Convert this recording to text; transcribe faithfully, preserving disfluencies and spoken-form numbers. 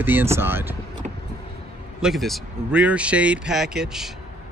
The inside. Look at this rear shade package.